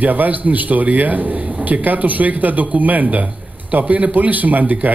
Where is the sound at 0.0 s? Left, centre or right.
Right.